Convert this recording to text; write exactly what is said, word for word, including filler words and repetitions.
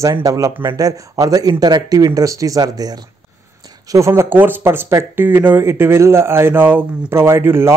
Development there, or the interactive industries are there. So from the course perspective, you know, it will, uh, you know, provide you lot.